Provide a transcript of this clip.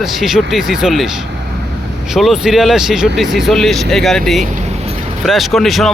6646, 16 সিরিয়ালের 6646 এই গাড়িটি ফ্রেশ কন্ডিশন।